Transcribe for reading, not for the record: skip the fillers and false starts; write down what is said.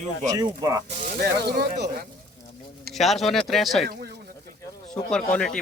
463, super quality.